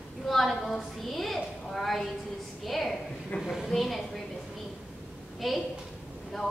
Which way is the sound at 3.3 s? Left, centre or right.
Left.